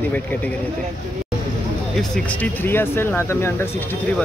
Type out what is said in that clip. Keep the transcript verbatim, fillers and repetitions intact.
Weight category येते. If sixty three असेल ना, तर मी under sixty three.